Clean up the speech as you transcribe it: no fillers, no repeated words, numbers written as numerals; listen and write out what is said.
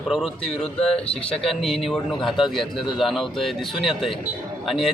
प्रवृत्तीविरुद्ध शिक्षकांनी ही निवडणूक हातात घेतल्याचं जाणवतंय, दिसून येतंय आणि.